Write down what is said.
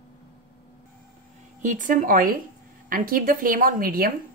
Heat some oil and keep the flame on medium.